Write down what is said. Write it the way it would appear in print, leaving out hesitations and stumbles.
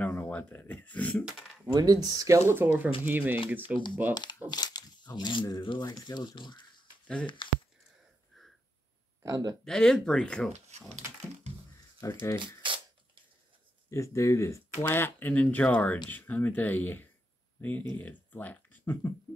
Don't know what that is. When did Skeletor from He-Man get so buff? Oh man, does it look like Skeletor? Does it? Kinda. That is pretty cool. Okay. This dude is flat and in charge. Let me tell you. He is flat.